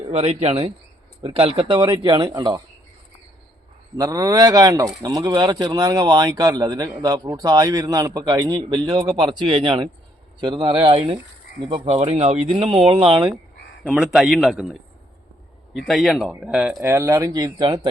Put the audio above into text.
വെറൈറ്റിയാണ്, ഒരു കൽക്കത്ത വെറൈറ്റിയാണ്. കണ്ടോ, നിറയെ കായ ഉണ്ടാവും. നമുക്ക് വേറെ ചെറുനാരങ്ങ വാങ്ങിക്കാറില്ല. അതിന്റെ ഫ്രൂട്ട്സ് ആയി വരുന്നതാണ്. ഇപ്പോൾ കഴിഞ്ഞ് വലിയതൊക്കെ പറിച്ചു കഴിഞ്ഞാണ് ചെറു നിറയെ ആയിന്. ഇനിയിപ്പോൾ ഫ്ലവറിങ് ആവും. ഇതിന്റെ മുകളിൽ നിന്നാണ് നമ്മൾ തൈ ഉണ്ടാക്കുന്നത്. ഈ തൈ ഉണ്ടോ, എയർ ലെയറിങ് ചെയ്തിട്ടാണ്.